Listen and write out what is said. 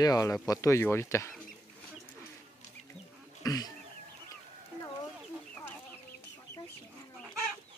Lawv puas tuaj yuav li cas.